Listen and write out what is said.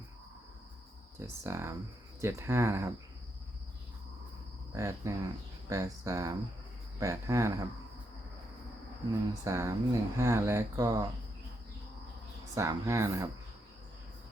73 75นะครับ 81 83 85นะครับ 13 15 และก็ 35นะครับ